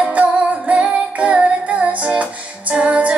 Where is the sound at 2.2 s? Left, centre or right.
Right.